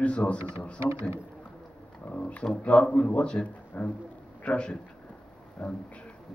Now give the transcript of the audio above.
Resources or something. Some clerk will watch it and trash it and